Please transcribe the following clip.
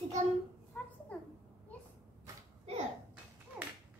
Capsicum. Yes. Yeah.